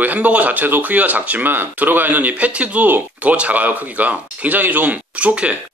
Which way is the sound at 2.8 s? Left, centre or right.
Right.